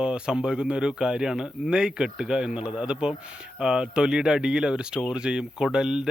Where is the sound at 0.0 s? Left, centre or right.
Right.